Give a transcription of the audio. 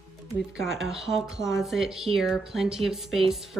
We've got a hall closet here, plenty of space for